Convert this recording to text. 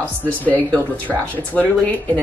House this big filled with trash. It's literally an